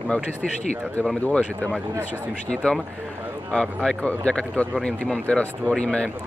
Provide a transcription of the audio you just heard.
Majú čistý štít a to je veľmi dôležité mať ľudí s čistým štítom. A aj vďaka týmto odborným tímom teraz tvoríme